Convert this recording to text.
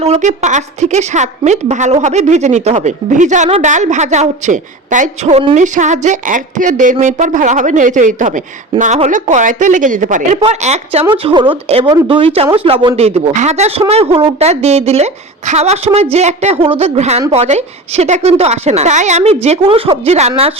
ডালগুলোকে 5 থেকে 7 মিনিট ভালোভাবে ভেজে নিতে হবে। ভিজানো ডাল ভাজা হচ্ছে, তাই ছন্নির সাহায্যে 1 থেকে 1.5 মিনিট পর ভালোভাবে নেড়ে চেড়ে দিতে হবে, না হলে কড়াইতে লেগে যেতে পারে। এরপর 1 চামচ হলুদ এবং 2 চামচ লবণ দিয়ে দেবো। ভাজার সময় হলুদটা দিয়ে দিলে খাওয়ার সময় যে একটা হলুদের ঘ্রাণ পাওয়া যায় সেটা কিন্তু আসে না। তাই আমি যে কোনো সবজি রান্নার